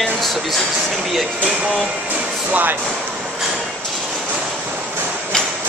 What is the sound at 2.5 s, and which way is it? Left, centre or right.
Speech, right.